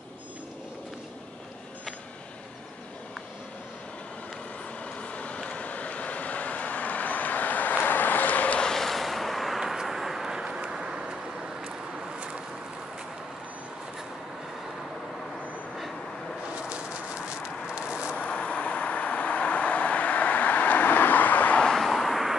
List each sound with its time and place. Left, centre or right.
5.0 s vehicle: left
8.5 s vehicle: centre
16.5 s a sound: right
18.1 s vehicle: centre
21.7 s vehicle: centre